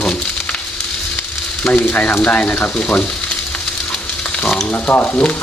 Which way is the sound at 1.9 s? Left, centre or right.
Left.